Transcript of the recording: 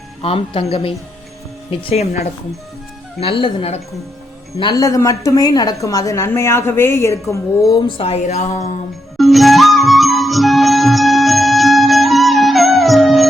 ஆம் தங்கமே, நிச்சயம் நடக்கும். நல்லது நடக்கும். நல்லது மட்டுமே நடக்கும். அது நன்மையாகவே இருக்கும். ஓம் சாய்ராம்.